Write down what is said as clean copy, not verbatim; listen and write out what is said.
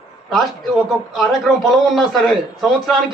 ఒక అరెకరం పొలం ఉన్నా సరే సంవత్సరానికి.